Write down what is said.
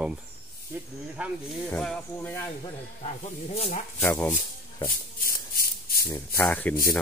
ผม คิดดีทำดี ครับ เพราะว่าปู่แม่ย่าอยู่เพิ่นให้สร้างความดีทั้งนั้นละ ครับผม ครับ นี่ท่าขึ้นพี่น้อง